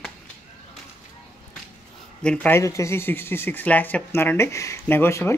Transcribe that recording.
దీని ప్రైస్ వచ్చేసి 66 lakhs చెప్తున్నారండి, నెగోషియబుల్.